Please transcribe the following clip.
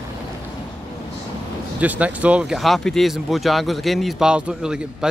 Just next door we've got Happy Days and Bojangles. Again, these bars don't really get